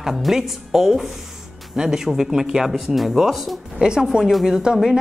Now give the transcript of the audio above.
Blitzwolf, né? Deixa eu ver como é que abre esse negócio. Esse é um fone de ouvido também, né?